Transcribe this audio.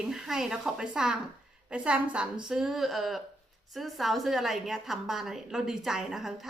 ให้แล้วเขาไปสร้างสรรค์ซื้อเสาซื้ออะไรอย่างเงี้ยทำบ้านอะไรเราดีใจนะคะทุกท่าน